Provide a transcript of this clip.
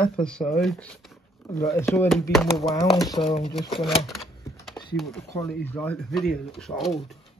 Episodes. Look, it's already been a while, so I'm just gonna see what the quality's like. The video looks old.